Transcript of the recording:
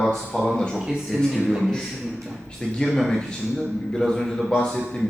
Box'ı falan da çok etkiliyormuş. Kesinlikle. İşte girmemek için de biraz önce de bahsettiğim